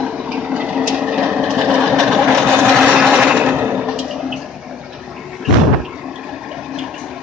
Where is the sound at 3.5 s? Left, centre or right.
Right.